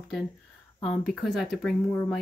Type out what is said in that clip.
Because I have to bring more of my